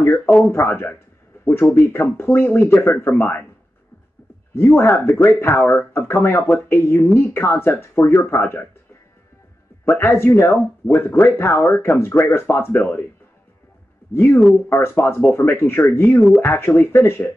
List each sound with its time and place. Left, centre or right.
0.2 s speech: centre
0.5 s speech: left
4.6 s speech: left
8.4 s speech: left
9.8 s speech: left
14.1 s speech: left